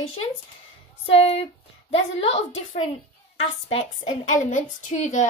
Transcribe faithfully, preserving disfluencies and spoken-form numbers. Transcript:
So there's a lot of different aspects and elements to the